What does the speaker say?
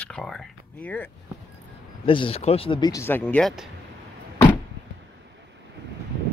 Car. Here, this is as close to the beach as I can get.